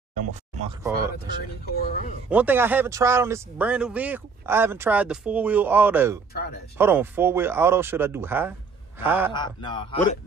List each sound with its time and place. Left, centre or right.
0.6 s speech: centre
1.7 s speech: left
2.2 s a man's voice: centre
9.3 s a man's voice: centre